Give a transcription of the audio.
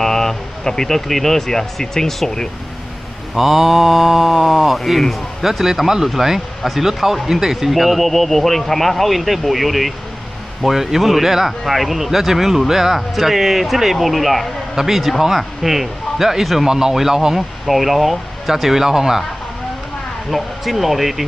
啊，carburetor cleaner 时啊，是整锁了。哦，伊毋，了这个淡仔落出来，还是你偷 intake 是？无无无无可能，他妈偷 intake 无药的。无，伊本落咧啦。係，本落。了这边落咧啦。这个无落啦。特别接风啊。嗯。了伊就望两位漏风。两位漏风。遮济位漏风啦。落这两个。